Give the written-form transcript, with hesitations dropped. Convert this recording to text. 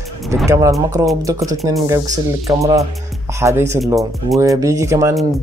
للكاميرا ال macro، وبدقة 2 ميجا بكسل للكاميرا أحادية اللون. وبيجي كمان.